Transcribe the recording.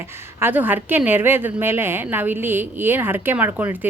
ಅದು ಹರಕೆ ನೆರವೇರಿದ ಮೇಲೆ ನಾವಿಲ್ಲಿ ಏನು ಹರಕೆ ಮಾಡ್ಕೊಂಡಿರ್ತೀವಿ.